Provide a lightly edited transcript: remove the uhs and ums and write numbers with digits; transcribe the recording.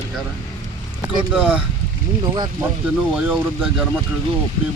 ಸರ್ಕಾರ ಅದಕ್ಕೊಂದು ಮತ್ತಿನ್ನು ವಯೋವೃದ್ಧ ಗಂಡ್ಮಕ್ಳಿಗೂ ಫ್ರೀ.